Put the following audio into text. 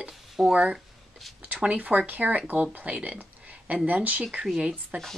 or 24 karat gold plated. And then she creates the